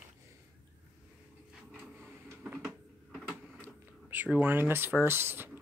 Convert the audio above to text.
Just rewinding this first.